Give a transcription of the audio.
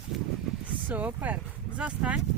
Super. Zostań.